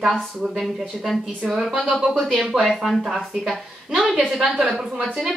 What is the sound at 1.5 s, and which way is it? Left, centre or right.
A woman's voice, centre.